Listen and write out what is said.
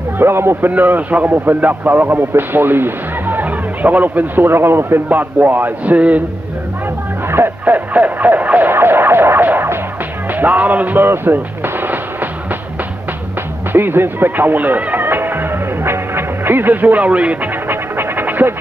Ragamuffin nurse, ragamuffin doctor, ragamuffin police, ragamuffin soldier, ragamuffin bad boy. See? Lord of his mercy. He's Inspector Woolley. He's the Junior Reid. Sex.